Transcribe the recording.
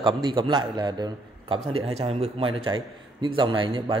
Cắm đi cắm lại là cắm sang điện 220 không may nó cháy. Những dòng này bán.